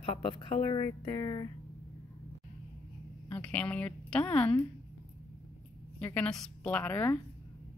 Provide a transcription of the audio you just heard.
Pop of color right there. Okay, and when you're done, you're gonna splatter.